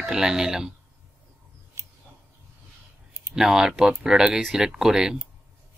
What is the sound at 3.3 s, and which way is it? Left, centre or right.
Speech, centre.